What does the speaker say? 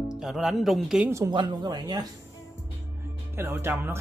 Trời, nó đánh rung kiến xung quanh luôn các bạn nha. Cái độ trầm nó.